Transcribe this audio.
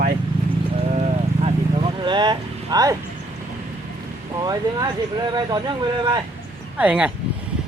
ไป เออ50แล้วก็เลยไป ปล่อยไป50เลยไปต่อเนื่องไปเลยไปไอ้ไง